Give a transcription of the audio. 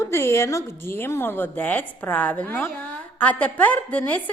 Будинок, дім, молодець, правильно. А тепер Денисик.